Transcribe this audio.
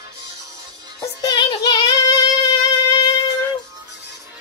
Stand alive.